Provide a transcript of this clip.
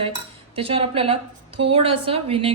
त्याच्यावर आपल्याला थोडंसं व्हिनेगर.